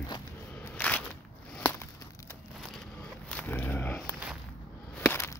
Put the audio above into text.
Yeah.